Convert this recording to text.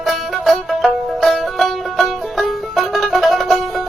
(no speech)